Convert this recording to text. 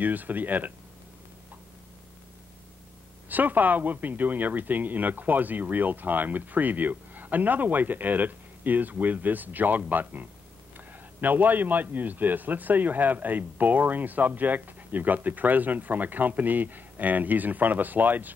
Use for the edit. So far, we've been doing everything in a quasi-real time with preview. Another way to edit is with this jog button. Now, why you might use this, let's say you have a boring subject, you've got the president from a company, and he's in front of a slide.